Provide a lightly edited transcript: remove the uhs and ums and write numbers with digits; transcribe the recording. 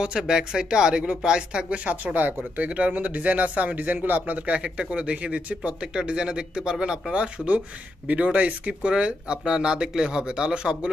হচ্ছে ব্যাক সাইডটা, আর এগুলো প্রাইস থাকবে 700 টাকা করে। তো এগুলোর মধ্যে ডিজাইন আছে, আমি ডিজাইনগুলো আপনাদেরকে এক একটা করে দেখিয়ে দিচ্ছি। প্রত্যেকটা ডিজাইনে দেখতে পারবেন আপনারা, শুধু ভিডিওটা স্কিপ করে আপনারা না দেখলে হবে, তাহলে সবগুলো।